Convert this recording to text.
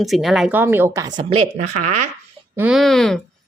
สินอะไรก็มีโอกาสสำเร็จนะคะ